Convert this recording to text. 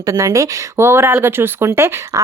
ఉంటుందండి. ఓవరాల్గా చూసుకుంటే.